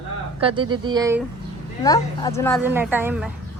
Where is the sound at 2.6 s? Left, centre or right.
Centre.